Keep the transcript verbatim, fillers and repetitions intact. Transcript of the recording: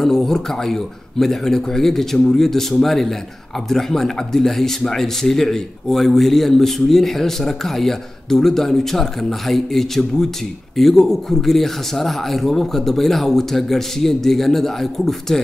Oo horkacayo madaxweyne ku-xigeenka Jamhuuriyadda Somaliland Cabdiraxmaan Cabdilaahi Ismaaciil Saylici, oo ay weheliyaan mas-uuliyiin xilal sare ka haya dowladda aynu jaarka nahay ee Jabuuti, iyagoo u kurgeliyay khasaaraha ay roobabka dabaylaha wataa gaadhsiiyeen deegaanada ay ku dhufteen.